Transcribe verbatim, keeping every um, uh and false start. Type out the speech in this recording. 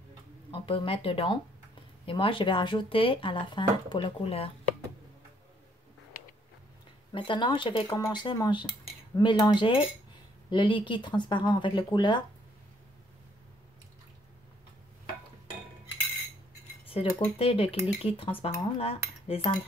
On peut mettre dedans. Et moi, je vais ajouter à la fin pour la couleur. Maintenant, je vais commencer à mélanger le liquide transparent avec la couleur. C'est le côté de liquide transparent là, les